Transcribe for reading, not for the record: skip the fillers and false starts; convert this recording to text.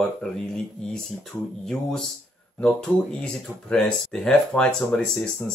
Are really easy to use, not too easy to press. They have quite some resistance.